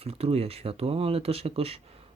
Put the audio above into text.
Filtruje światło, ale też jakoś.